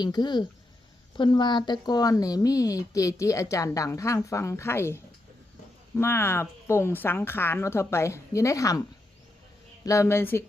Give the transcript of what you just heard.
ริงคือ เพิ่นว่าแต่ก่อนนี่มีเกจิอาจารย์ดังทางฝั่งไทย มาปลงสังขารว่าเถาะไป อยู่ในถ้ำ แล้วมันสิ